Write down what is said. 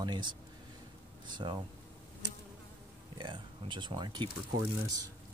So yeah, I just want to keep recording this.